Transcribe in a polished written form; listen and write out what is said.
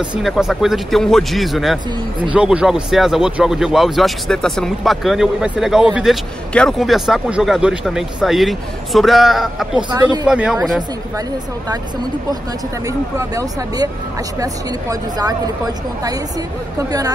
Assim, né, com essa coisa de ter um rodízio, né? Sim, um jogo joga o César, o outro joga o Diego Alves. Eu acho que isso deve estar sendo muito bacana e vai ser legal ouvir deles. Quero conversar com os jogadores também que saírem sobre a torcida do Flamengo, né? Eu acho assim, que vale ressaltar que isso é muito importante até mesmo pro Abel saber as peças que ele pode usar, que ele pode contar. E esse campeonato